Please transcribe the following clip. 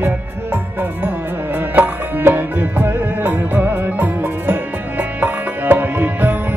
اکھ دما میانہِ پروانہٕ۔